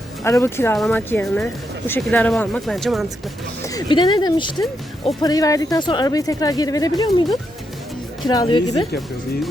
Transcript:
Araba kiralamak yerine bu şekilde araba almak bence mantıklı. Bir de ne demiştin? O parayı verdikten sonra arabayı tekrar geri verebiliyor muydun? Kiralıyor gibi. Leasing yapıyoruz.